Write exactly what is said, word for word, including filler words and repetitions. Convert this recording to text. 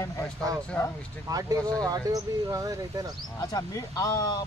बाईस तारीख से हम streak. R T O R T O भी वहाँ रहते ना। अच्छा, मी आ,